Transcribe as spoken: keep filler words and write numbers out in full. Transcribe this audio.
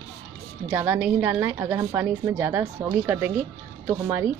ज़्यादा नहीं डालना है। अगर हम पानी इसमें ज़्यादा सौगी कर देंगे तो हमारी